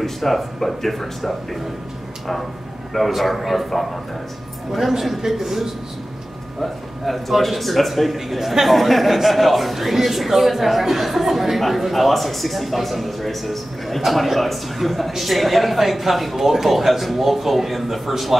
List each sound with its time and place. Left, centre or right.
0.0 s speech: centre
3.2 s a man's voice: centre